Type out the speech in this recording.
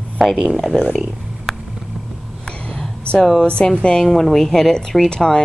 Fighting ability. So same thing, when we hit it 3 times.